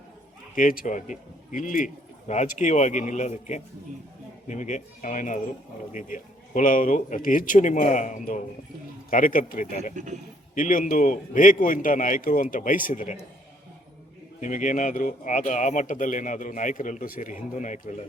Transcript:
ಯಥೇಚ್ಛವಾಗಿ ಇಲ್ಲಿ ರಾಜಕೀಯವಾಗಿ ನಿಲ್ಲೋದಕ್ಕೆ ನಿಮಗೆ ನಾವೇನಾದರೂ ಇದೆಯಾ? ಕೋಲಾರವರು ಅತಿ ಹೆಚ್ಚು ನಿಮ್ಮ ಒಂದು ಕಾರ್ಯಕರ್ತರಿದ್ದಾರೆ. ಇಲ್ಲಿ ಒಂದು ಬೇಕು ಇಂಥ ನಾಯಕರು ಅಂತ ಬಯಸಿದರೆ ನಿಮಗೇನಾದರೂ ಆ ಮಟ್ಟದಲ್ಲಿ ಏನಾದರೂ ನಾಯಕರೆಲ್ಲರೂ ಸೇರಿ, ಹಿಂದೂ ನಾಯಕರೆಲ್ಲ.